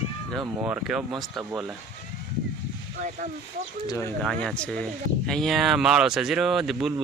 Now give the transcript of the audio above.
જો મોર કેવો મસ્ત બોલે. જો એક અહીંયા છે, અહીંયા માળો છે, જીરો બુલબુલ.